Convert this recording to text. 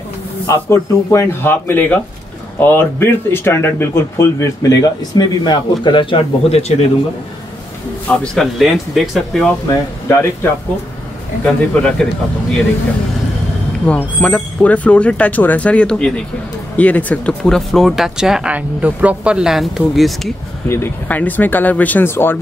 आपको 2.5 मिलेगा और विड्थ स्टैंडर्ड बिल्कुल फुल विड्थ मिलेगा। इसमें भी मैं आपको कलर चार्ट बहुत अच्छे दे दूंगा। आप इसका लेंथ देख सकते हो आप, मैं डायरेक्ट आपको कंधे पर रख के दिखाता हूँ। ये देखिए, वाह, मतलब पूरे फ्लोर से टच हो रहा है सर ये तो। ये देखिए, ये देख सकते हो पूरा फ्लोर टच है and proper length होगी इसकी। ये देखिए, एंड इसमें कलर वेरिएशंस और।